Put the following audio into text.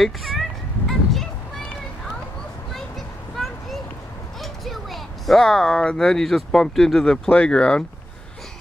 I'm just almost going to bump into it. Ah, and then you just bumped into the playground.